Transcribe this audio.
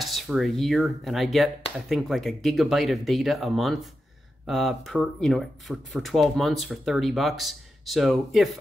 For a year, and I get, I think, like a gigabyte of data a month per, you know, for 12 months for 30 bucks. So if